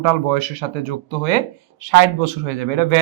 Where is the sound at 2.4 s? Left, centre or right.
Right.